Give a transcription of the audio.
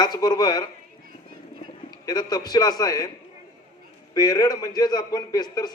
त्याचबरोबर याचा तपशील असा आहे, बेरड म्हणजेच आपण बेस्तर.